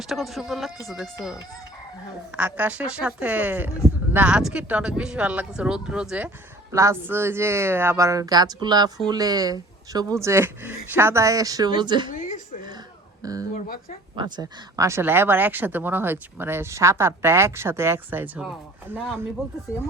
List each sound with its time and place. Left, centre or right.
0.0 s a woman's voice: centre
13.2 s speech: centre